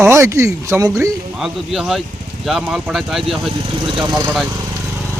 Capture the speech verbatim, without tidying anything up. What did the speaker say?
হয় কি সামগ্রী? মাল তো দেওয়া হয়, যা মাল পাঠায় তাই দেওয়া হয়, ডিস্ট্রিবিউটর যা মাল পাঠায়।